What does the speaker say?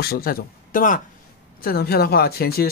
10这种，对吧？这种票的话，前期。